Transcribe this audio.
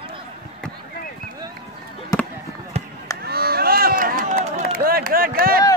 Good, good, good.